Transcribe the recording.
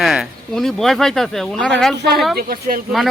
উনি ভয় পাইতাছে, ওনারা হেল্প করলাম মানে।